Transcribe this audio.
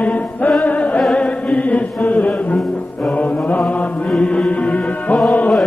正義する世の波。